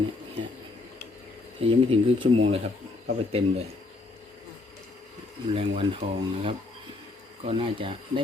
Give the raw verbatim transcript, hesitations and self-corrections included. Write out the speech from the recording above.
เนี่ย ยังไม่ถึงครึ่งชั่วโมงเลยครับ เข้าไปเต็มเลย แมลงวันทองนะครับ ก็น่าจะได้